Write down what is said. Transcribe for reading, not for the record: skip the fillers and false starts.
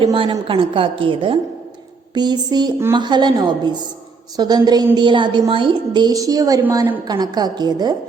വരുമാനം കണക്കാക്കിയത് PC Mahalanobis. സ്വതന്ത്ര ഇന്ത്യയിൽ ആദ്യമായി ദേശീയ വരുമാനം കണക്കാക്കിയത്.